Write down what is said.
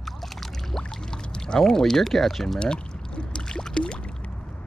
I want what you're catching, man.